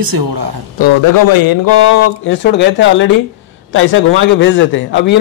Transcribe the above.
से हो रहा है। तो देखो भाई, इनको इंस्टीट्यूट गए थे ऑलरेडी, तो ऐसे घुमा के भेज देते हैं। अब ये।